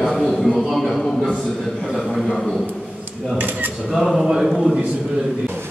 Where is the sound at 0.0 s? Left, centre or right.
Centre.